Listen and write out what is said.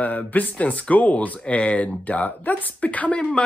Visiting schools, and that's becoming my